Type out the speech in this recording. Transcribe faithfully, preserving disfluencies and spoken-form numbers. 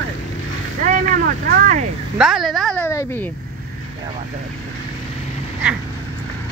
Dale, mi amor, trabaje. Dale, dale, baby.